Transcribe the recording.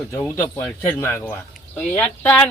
જવું તો પડશે જ માગવા. તો યાર.